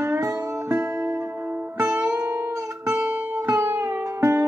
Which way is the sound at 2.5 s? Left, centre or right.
Right.